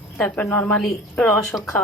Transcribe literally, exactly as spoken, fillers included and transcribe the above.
তারপর নর্মালি রসও খাওয়া।